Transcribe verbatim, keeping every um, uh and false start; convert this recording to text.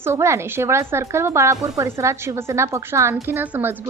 सोहळ्याने Shewala circle व बाळापूर परिसरात शिवसेना पक्ष आणखीनच मजबूत.